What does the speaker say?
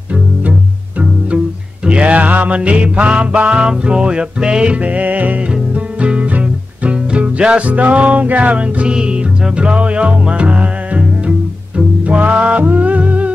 Yeah, I'm a napalm bomb for you, baby. Just don't guarantee to blow your mind. Whoa.